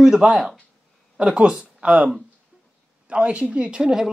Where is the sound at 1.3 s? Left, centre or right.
Right.